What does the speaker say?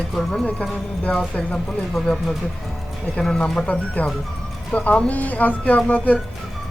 করবেন। এখানে দেওয়া আছে এক্সাম্পল, এইভাবে আপনাদের এখানে নাম্বারটা দিতে হবে। তো আমি আজকে আপনাদের